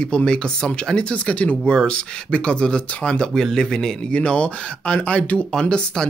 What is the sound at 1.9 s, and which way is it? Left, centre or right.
Speech, centre.